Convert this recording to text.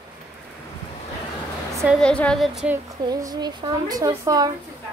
So those are the two clues we found so far.